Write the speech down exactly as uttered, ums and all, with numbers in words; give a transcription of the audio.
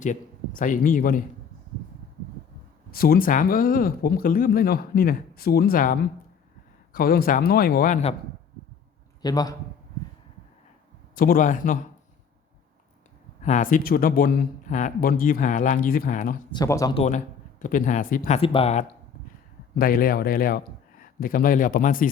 เจ็ดใส่อีกมีอีกบ่นี่ ศูนย์สามเออ ผมก็ลืมเลยเนาะนี่นะศูนย์สาม เขาต้องสามน้อยเมื่อวานครับ เห็นปะ สมมุติว่าเนาะ หาสิบชุดเนาะบนหาบนยี่หาล่างยี่สิบหาเนาะเฉพาะสองตัวนะ ก็เป็นหาสิบหาสิบบาท ได้แล้วได้แล้ว ได้กำไรแล้วประมาณ